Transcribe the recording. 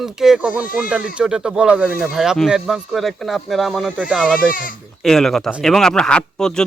কে কখন কোনটা নিচ্ছে ওটা তো বলা যাবে না ভাই, আপনি অ্যাডভান্স করে রাখবেন, আপনার আমানত এটা আলাদাই থাকবে। এই হলো কথা। এবং আপনার হাত পর্যন্ত।